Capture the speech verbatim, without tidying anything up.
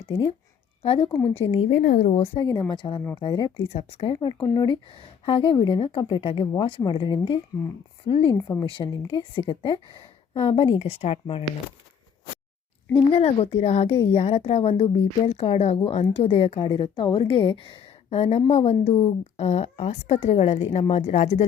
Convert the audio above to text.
ಮಾಡ್ತೀನಿ. ಅದಕ್ಕೂ ಮುಂಚೆ ನೀವೇನಾದರೂ ಹೊಸಾಗಿ ನಮ್ಮ ಚಾನಲ್ ನೋಡ್ತಾ ಇದ್ದರೆ ಪ್ಲೀಸ್ ಸಬ್ಸ್ಕ್ರೈಬ್ ಮಾಡ್ಕೊಂಡು ನೋಡಿ. ಹಾಗೆ ವಿಡಿಯೋನ ಕಂಪ್ಲೀಟಾಗಿ ವಾಚ್ ಮಾಡಿದ್ರೆ ನಿಮಗೆ ಫುಲ್ ಇನ್ಫಾರ್ಮೇಷನ್ ನಿಮಗೆ ಸಿಗುತ್ತೆ. ಬನ್ನಿ ಈಗ ಸ್ಟಾರ್ಟ್ ಮಾಡೋಣ. ನಿಮಗೆಲ್ಲ ಗೊತ್ತಿರೋ ಹಾಗೆ ಯಾರ ಹತ್ರ ಒಂದು B P L card ಹಾಗೂ ಅಂತ್ಯೋದಯ ಕಾರ್ಡ್ ಇರುತ್ತೋ ಅವ್ರಿಗೆ ನಮ್ಮ ಒಂದು ಆಸ್ಪತ್ರೆಗಳಲ್ಲಿ, ನಮ್ಮ ರಾಜ್ಯದಲ್ಲಿ.